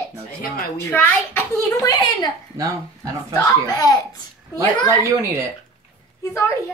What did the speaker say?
I hit No, it's not. my weenus. Try and you win. No, I don't trust Stop you. it. Let Ewan eat it. He's already.